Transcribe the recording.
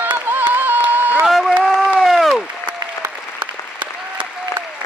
Bravo!